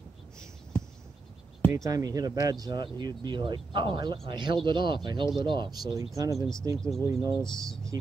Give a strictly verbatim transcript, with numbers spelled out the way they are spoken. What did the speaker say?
Anytime he hit a bad shot, he'd be like, oh, I, I held it off, I held it off. So he kind of instinctively knows keep.